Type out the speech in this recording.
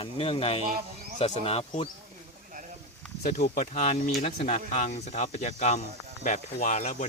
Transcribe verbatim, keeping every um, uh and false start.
เนื่องในศาสนาพุทธ สถูปประธานมีลักษณะทางสถาปัตยกรรมแบบทวารว